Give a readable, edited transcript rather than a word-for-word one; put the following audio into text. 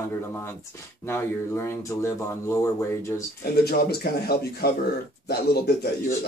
a month. Now you're learning to live on lower wages. And the job has kind of helped you cover that little bit that you're.